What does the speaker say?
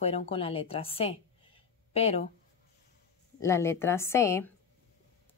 Fueron con la letra C, pero la letra C.